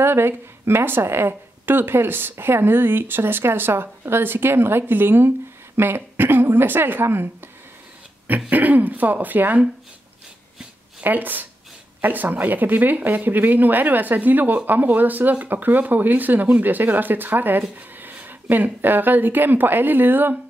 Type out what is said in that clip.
Stadigvæk masser af død pels hernede i, så der skal altså redes igennem rigtig længe med universalkammen for at fjerne alt sammen. Og jeg kan blive ved, og jeg kan blive ved. Nu er det jo altså et lille område at sidde og køre på hele tiden, og hunden bliver sikkert også lidt træt af det. Men red igennem på alle leder.